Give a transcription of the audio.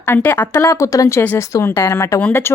అంటే అతలాకుతలం చేసేస్తూ ఉంటాయన్నమాట. ఉండ.